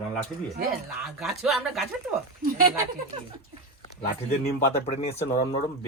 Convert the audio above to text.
লাঠি দিয়ে? গাছ আমরা গাছে তো লাঠি দিয়ে নিম পাতা পেড়ে নিয়ে এসছে নরম নরম।